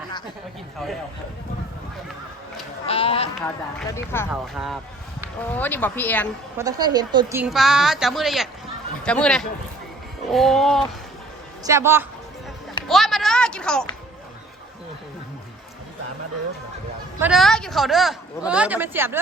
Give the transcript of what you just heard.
มากินเขาแล้ว ข้าวจ้า สวัสดีค่ะ เขาครับ โอ้นี่บอกพี่แอนพอจะเคยเห็นตัวจริงป้าจับมือได้ยังจับมือเลยโอ้แซ่บบ่โอ้ยมาเด้อกินข้าวมาเด้อกินข้าวเด้อโอ้ยจะเป็นเสียบเด้อ